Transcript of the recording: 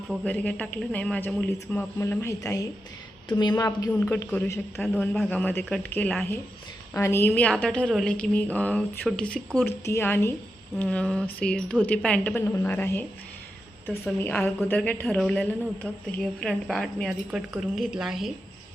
वगैरे काही टाकलं नाही. माझ्या मुलीचं माप मला माहीत आहे, तुम्ही माप घेऊन कट करू शकता. दोन भागामध्ये कट केला आहे. आणि मी आता ठरवले की मी छोटीशी कुर्ती आणि अशी धोती पॅन्ट बनवणार आहे. तसं मी अगोदर काही ठरवलेलं नव्हतं. तर हे फ्रंट पार्ट मी आधी कट करून घेतला आहे.